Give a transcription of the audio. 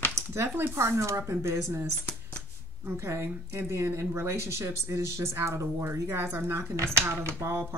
Definitely partner up in business. Okay. And then in relationships, it is just out of the water. You guys are knocking this out of the ballpark.